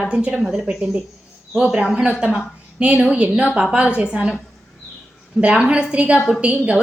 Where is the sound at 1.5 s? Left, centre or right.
Centre.